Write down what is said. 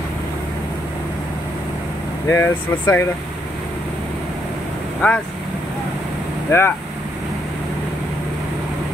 Ya, selesai dah. Mas. Ya.